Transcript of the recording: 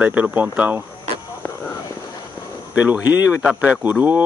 Aí pelo pontão, pelo rio Itapecuru.